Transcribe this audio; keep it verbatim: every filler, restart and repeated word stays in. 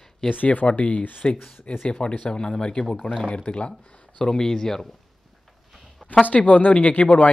S A forty six, S A forty seven அந்த மாதிரி keyboard கூட நீங்கள் எடுத்துக்கலாம். ஸோ ரொம்ப ஈஸியாக இருக்கும். ஃபஸ்ட் இப்போ வந்து நீங்கள் கீபோர்டு வாங்கி.